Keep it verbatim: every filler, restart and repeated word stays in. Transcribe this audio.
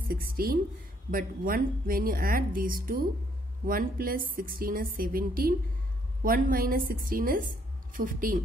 sixteen, but one, when you add these two, one plus sixteen is seventeen, one minus sixteen is fifteen.